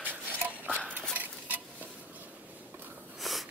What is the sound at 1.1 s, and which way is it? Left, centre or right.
Stir, right.